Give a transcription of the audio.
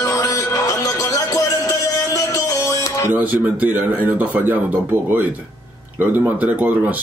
Ando con la 40 llegando a tu. Y no voy a decir mentira, él no está fallando tampoco, ¿oíste? Las últimas 3, 4 canciones.